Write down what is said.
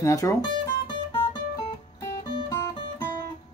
Natural.